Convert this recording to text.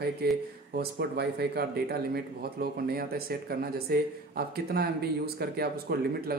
के hotspot wifi का data limit बहुत लोगों को नहीं आता है सेट करना। जैसे आप कितना MB use करके आप उसको लिमिट लगा।